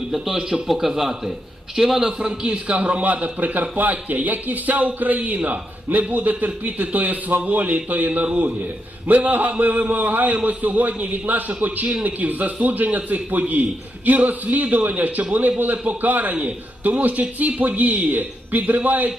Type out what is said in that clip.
Для того, щоб показати, що Івано-Франківська громада Прикарпаття, як і вся Україна, не буде терпіти тої сваволі і тої наруги. Ми вимагаємо сьогодні від наших очільників засудження цих подій і розслідування, щоб вони були покарані, тому що ці події підривають.